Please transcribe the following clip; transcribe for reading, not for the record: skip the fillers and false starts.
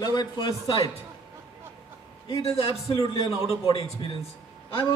Love at first sight. It is absolutely an out-of-body experience. I'm